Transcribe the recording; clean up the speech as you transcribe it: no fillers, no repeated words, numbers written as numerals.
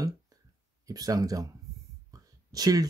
입상정. 7.